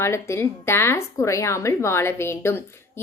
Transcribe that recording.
காலத்தில் டேஸ் குறையாமல் வாழ வேண்டும்.